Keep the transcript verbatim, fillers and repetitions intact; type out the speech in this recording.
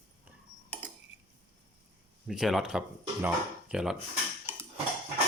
มีแครอทครับพี่น้องแครอท